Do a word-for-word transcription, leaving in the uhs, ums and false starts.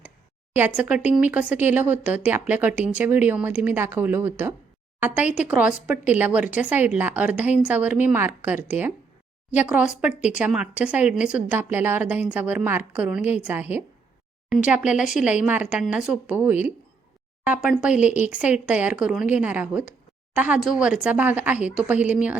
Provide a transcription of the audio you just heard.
याचं कटिंग मी कसं केलं होतं ते आपल्या कटिंगच्या व्हिडिओमध्ये मी दाखवलं होतं. आता इथे क्रॉस पट्टीला वरच्या साईडला अर्धा इंचावर मी मार्क करते. या क्रॉस पट्टीच्या मागच्या साईडने सुद्धा आपल्याला अर्धा इंचावर मार्क करून घ्यायचा आहे, म्हणजे आपल्याला शिलाई मारताना सोपं होईल. आपण पहिले एक साईड तयार करून घेणार आहोत. आता हा जो वरचा भाग आहे तो पहिले मी.